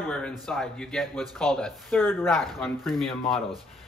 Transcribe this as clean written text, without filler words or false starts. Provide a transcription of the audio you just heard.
Inside, you get what's called a third rack on premium models.